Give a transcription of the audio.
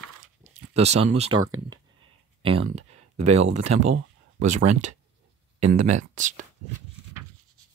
The sun was darkened, and the veil of the temple was rent in the midst.